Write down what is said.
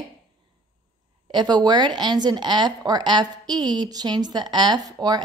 If a word ends in F or FE, change the F or